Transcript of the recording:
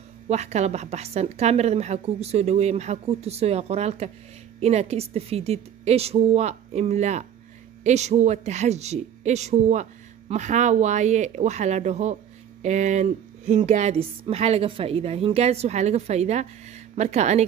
Wax kala baxbaxsan. Kaamirada maxaa kuugu soo dhaweeya? Maxaa kuu tusaya qoraalka inaad ka istafiidid? Ish huwa imlaa, ish huwa tahaji, ish huwa maxaa waaye waxa la dhaho hingaadis. Maxaa laga faa'iidaa hingaadis? Waxaa laga faa'iidaa marka aniga.